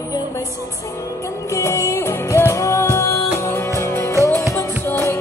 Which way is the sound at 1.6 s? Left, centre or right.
Left.